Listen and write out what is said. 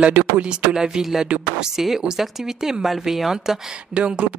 De police de la ville de Boussé aux activités malveillantes d'un groupe.